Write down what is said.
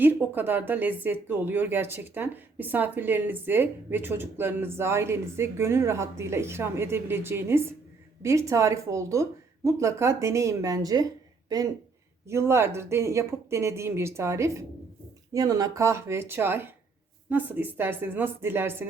Bir o kadar da lezzetli oluyor gerçekten. Misafirlerinize ve çocuklarınıza, ailenize gönül rahatlığıyla ikram edebileceğiniz bir tarif oldu. Mutlaka deneyin bence. Ben yıllardır yapıp denediğim bir tarif. Yanına kahve, çay, nasıl isterseniz, nasıl dilerseniz.